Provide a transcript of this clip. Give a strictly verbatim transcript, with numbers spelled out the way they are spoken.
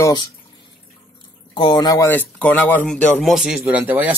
Con agua de, con agua de osmosis durante varias